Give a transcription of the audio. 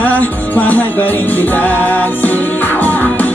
Mahal pa rin kita.